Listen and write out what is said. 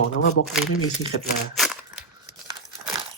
นะว่าบล็อกนี้ไม่มี Secret Rare.